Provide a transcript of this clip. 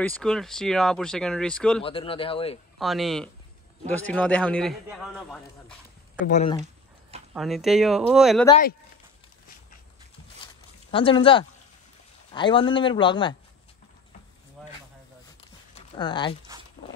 School Shri Ramapur secondary school. अनि दोस्ती नदेखाउने रे भनेन। अनि त्यही हो। ओ हेलो दाई, सन्चै हुनुहुन्छ? हाई भन्दिनँ मेरो भ्लगमा। हाई।